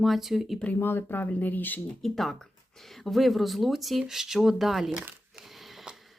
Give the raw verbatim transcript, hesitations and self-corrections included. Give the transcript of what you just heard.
І приймали правильне рішення. І так, ви в розлуці, що далі?